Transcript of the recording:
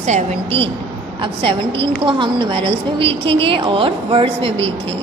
17। अब 17 को हम न्यूमेरल्स में भी लिखेंगे और वर्ड्स में भी लिखेंगे।